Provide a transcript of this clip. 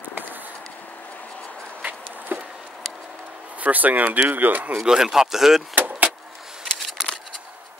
First thing I'm gonna do is go ahead and pop the hood.